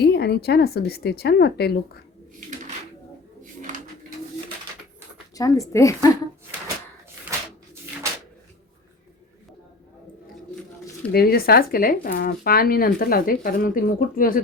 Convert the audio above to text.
आणि छान असं दिसते, छान वाटतंय लुक, छान दिसते. देवीचा साज केलाय. पान मी नंतर लावते, कारण मग ते मुकुट व्यवस्थित.